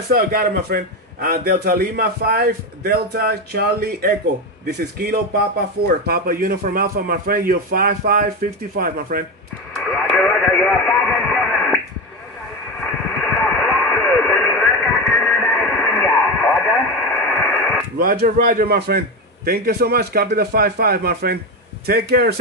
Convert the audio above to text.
Sir, got it, my friend. Delta Lima 5, Delta Charlie Echo. This is Kilo Papa 4, Papa Uniform Alpha, my friend. You're 5555, my friend. Roger, roger. You are 5 and 7. Danimarca, Canada, España. Roger. Roger, roger, my friend. Thank you so much. Copy the 55, my friend. Take care.